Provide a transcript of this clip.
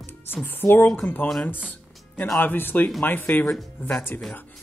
some floral components, and obviously my favorite, vetiver.